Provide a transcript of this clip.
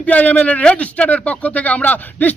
CPIML এর red স্টারের পক্ষ থেকে আমরা।